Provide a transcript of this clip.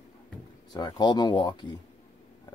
So I called Milwaukee.